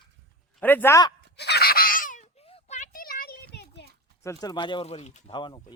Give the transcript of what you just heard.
अरे जा. पाठी लागली त्याच्या. चल चल, माझ्याबरोबर ये, धावा नको.